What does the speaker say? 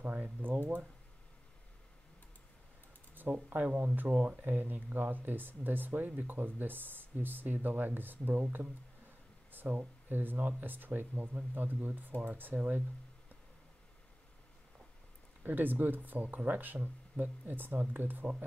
Spine lower. So I won't draw any Gartleys this way because this, you see the leg is broken, so it is not a straight movement, not good for axial leg. It is good for correction, but it's not good for